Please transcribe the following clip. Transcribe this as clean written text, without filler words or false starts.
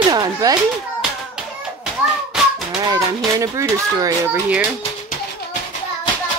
On, buddy. All right, I'm hearing a brooder story over here.